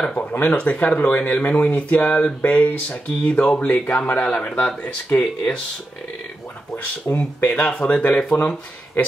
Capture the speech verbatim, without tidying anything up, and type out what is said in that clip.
Por lo menos dejarlo en el menú inicial. Veis aquí doble cámara, la verdad es que es, eh, bueno, pues un pedazo de teléfono. Es